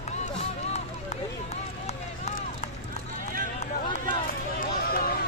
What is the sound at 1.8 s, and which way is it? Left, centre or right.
Run, left.